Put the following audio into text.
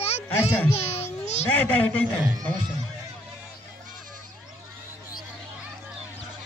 আচ্ছা, দাও দাও, এটাই দাও, সমস্যা নেই।